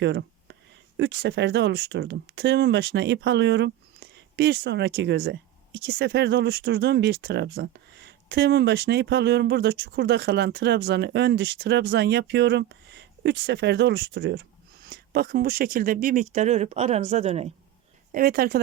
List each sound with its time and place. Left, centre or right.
0.0 s a sound: right
0.9 s speech: right
18.1 s speech: right